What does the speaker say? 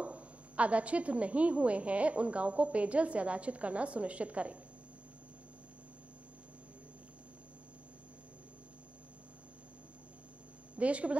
आधाक्षित नहीं हुए हैं उन गांवों को पेयजल से आधाक्षित करना सुनिश्चित करें। देश के।